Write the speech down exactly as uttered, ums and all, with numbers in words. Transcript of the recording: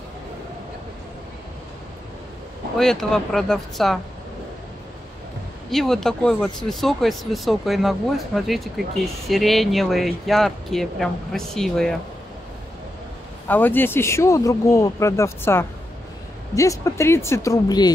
У этого продавца. И вот такой вот с высокой, с высокой ногой. Смотрите, какие сиреневые, яркие, прям красивые. А вот здесь еще у другого продавца. Здесь по тридцать рублей.